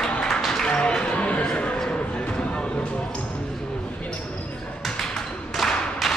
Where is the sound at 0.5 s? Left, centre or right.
Centre.